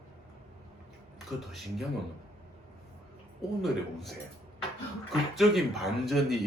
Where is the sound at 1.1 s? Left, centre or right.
Centre.